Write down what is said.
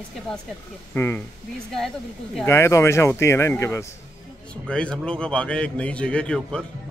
इसके पास करती है। 20 गाय तो बिल्कुल तैयार। गाय तो हमेशा होती है ना इनके पास। सो गाइस हम लोग अब आ गए एक नई जगह के ऊपर।